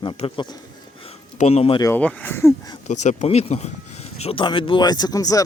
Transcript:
Наприклад, Пономарьова, то це помітно, що там відбувається концерт.